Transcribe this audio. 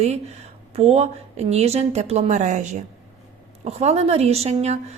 По Ніжин тепломережі. Ухвалено рішення.